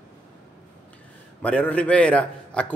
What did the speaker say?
Mariano Rivera ha